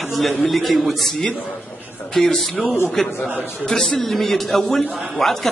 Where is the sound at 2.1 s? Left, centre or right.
Centre.